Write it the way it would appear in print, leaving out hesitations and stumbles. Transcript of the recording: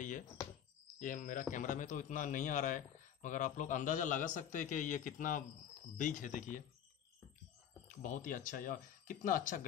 ये मेरा कैमरा में तो इतना नहीं आ रहा है, मगर आप लोग अंदाज़ा लगा सकते हैं कि ये कितना बिग है। देखिए बहुत ही अच्छा, या कितना अच्छा।